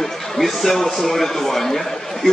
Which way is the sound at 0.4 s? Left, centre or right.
Centre.